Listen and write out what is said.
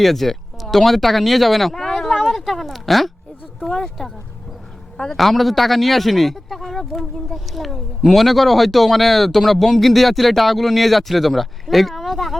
দিয়েছে, তোমাদের টাকা নিয়ে যাবে না? না, এগুলো আমাদের টাকা না। হ্যাঁ, তোমাদের টাকা। আমরা তো টাকা নিয়ে আসিনি। আমাদের টাকা, আমরা বোম কিনতে আসছিলাম। মনে করো হয়তো মানে তোমরা বোম কিনতে যাচ্ছিলে, টাকাগুলো নিয়ে যাচ্ছিলে তোমরা। আমরা।